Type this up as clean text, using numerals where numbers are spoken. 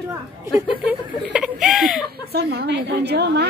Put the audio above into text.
Sao mà mình còn chưa mà.